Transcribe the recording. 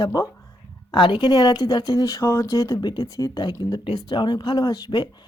আর এখানে এলাচি দারচিনি সহ যেহেতু বেটেছি তাই কিন্তু টেস্টটা অনেক ভালো আসবে।